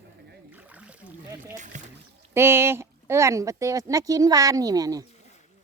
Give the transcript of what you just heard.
เตเอื้อนเตนักขินวานนี่แม่เนี่ย